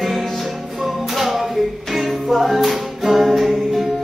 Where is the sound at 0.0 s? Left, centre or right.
Centre.